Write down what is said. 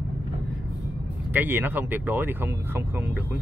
Cái gì nó không tuyệt đối thì không được khuyến.